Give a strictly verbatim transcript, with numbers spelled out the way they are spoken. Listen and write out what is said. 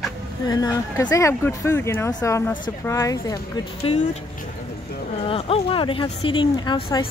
And because uh, they have good food, you know, so I'm not surprised they have good food. Uh, oh wow, they have seating outside.